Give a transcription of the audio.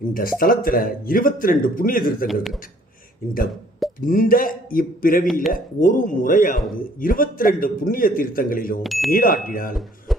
இந்த ஸ்தலத்தில் 22 புண்ணிய தீர்த்தங்கள் இருக்கு. இந்த இப்பிறவியில் ஒரு முறையாவது 22 புண்ணிய தீர்த்தங்களிலும் நீராட்டினால்